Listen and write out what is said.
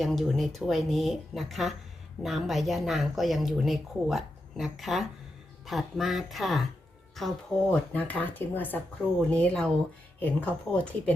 ยังอยู่ในถ้วยนี้นะคะ น้ำใบย่านางก็ยังอยู่ในขวดนะคะ ถัดมาค่ะข้าวโพดนะคะ ที่เมื่อสักครู่นี้เราเห็นข้าวโพดที่เป็น